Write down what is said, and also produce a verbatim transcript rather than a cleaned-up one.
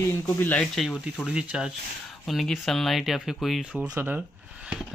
इनको भी लाइट चाहिए होती है थोड़ी सी चार्ज होने की, सनलाइट या फिर कोई सोर्स अदर।